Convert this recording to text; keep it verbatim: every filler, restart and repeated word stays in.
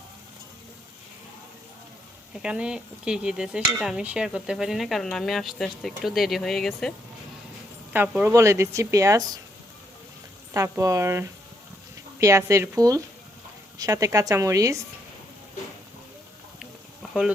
এখানে কি কি দিয়েছে সেটা আমি শেয়ার করতে পারি না, কারণ আমি আসতে আসতে একটু দেরি হয়ে গেছে। তারপরও বলে দিচ্ছি, পেঁয়াজ, তারপর পেঁয়াজের ফুল, সাথে কাঁচামরিচ, হলুদ।